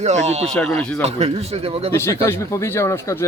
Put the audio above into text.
Jak nie puszczę, jak one się zachowują. Już się nie mogę Jeśli ktoś by powiedział na przykład, że